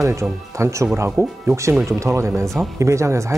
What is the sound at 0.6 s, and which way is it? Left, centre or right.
Speech, right.